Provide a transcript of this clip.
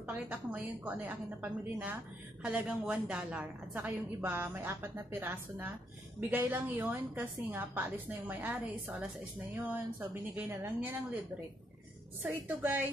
Pakita ko ngayon kung ano yung aking napamili na halagang $1. At saka yung iba, may apat na piraso na. Bigay lang yon kasi nga paalis na yung may-ari. So alas 6 na yon. So binigay na lang niya ng libre. So ito guys.